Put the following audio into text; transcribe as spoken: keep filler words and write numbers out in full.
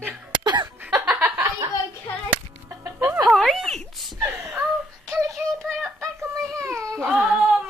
There you go, Kelly. All right. Oh, Kelly, can you put it back on my hair? Oh.